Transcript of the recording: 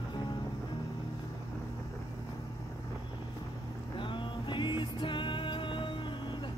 Now these times.